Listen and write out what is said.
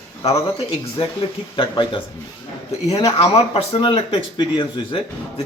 তারা যাতে এক্স্যাক্টলি ঠিকঠাক পাইতেছেন। তো এখানে আমার পার্সোনাল একটা এক্সপিরিয়েন্স হয়েছে যে।